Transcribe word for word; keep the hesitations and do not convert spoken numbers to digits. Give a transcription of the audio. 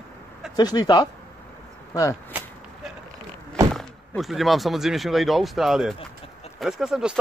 Chceš lítat? Ne. Už lidi mám samozřejmě všechno tady do Austrálie. A dneska jsem dostal